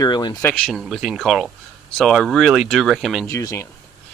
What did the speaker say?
Infection within coral. So I really do recommend using it.